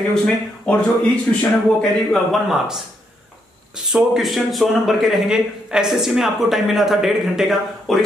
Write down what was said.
उसमें, और जो ईच क्वेश्चन है वो carry 1 marks. 100 question 100 number के रहेंगे। एसएससी में आपको टाइम मिला था 1.5 घंटे का और।